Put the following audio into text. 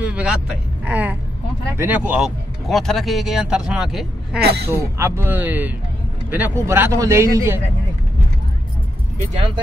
बिगाड़ता है। बिना को कोथरा के एक तरसमा के। तो अब बिना को बरात को ले ही नहीं जाए। ये जानता।